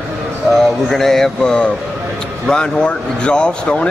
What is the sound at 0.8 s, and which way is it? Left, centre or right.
Speech, centre.